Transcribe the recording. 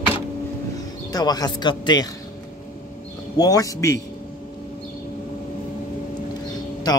Tower has got the USB.